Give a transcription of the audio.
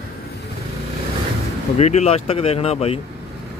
तो video last तक देखना भाई।